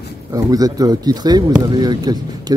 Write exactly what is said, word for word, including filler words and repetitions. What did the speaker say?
Alors vous êtes titré, vous avez quel, quel